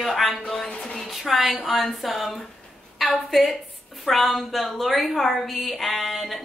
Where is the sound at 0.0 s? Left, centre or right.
Centre.